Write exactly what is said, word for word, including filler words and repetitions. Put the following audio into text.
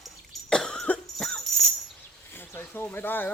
มันใส่โซ่ไม่ได้.